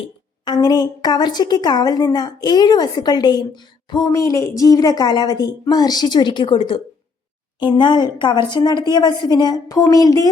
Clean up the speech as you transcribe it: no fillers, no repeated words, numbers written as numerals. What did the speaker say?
അങ്ങനെ കവർച്ചയ്ക്ക് കാവൽ നിന്ന 7 വസുക്കളുടെയും ഭൂമിയിലെ ജീവിത കാലാവധി മഹർഷി ചുരുക്കി കൊടുത്തു. എന്നാൽ കവർച്ച നടത്തിയ വസുവിന് ഭൂമിയിൽ